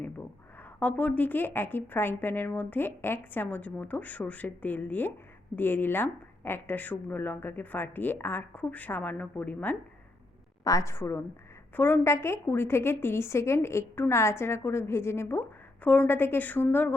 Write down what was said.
নেব। অপরদিকে একই ফ্রাইং প্যানের মধ্যে 1 চামচ মতো সর্ষের তেল দিয়ে দিয়ে দিলাম একটা শুকনো লঙ্কাকে ফাটিয়ে আর খুব সামান্য পরিমাণ পাঁচ ফোড়ন। ফোড়নটাকে 20 থেকে 30 সেকেন্ড একটু নাড়াচাড়া করে ভেজে নেব। ফোড়নটা থেকে সুন্দর।